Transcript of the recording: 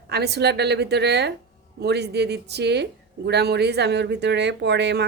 আমি ছোলার ডালের ভিতরে মরিচ দিয়ে দিচ্ছি, গুঁড়া মরিচ। আমি ওর ভিতরে পরে।